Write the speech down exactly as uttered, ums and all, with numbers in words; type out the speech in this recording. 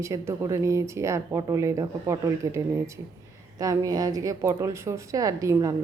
সেদ্ধ করে নিয়েছি, আর পটল, এই দেখো পটল কেটে নিয়েছি। তা আমি আজকে পটল সর্ষে আর ডিম রান্না।